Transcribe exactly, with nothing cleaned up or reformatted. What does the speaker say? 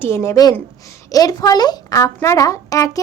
নেবেন। এর ফলে আপনারা একে।